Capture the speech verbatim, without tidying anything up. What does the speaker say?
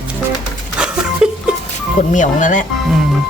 ขนเหมียวนั่นแหละ อืม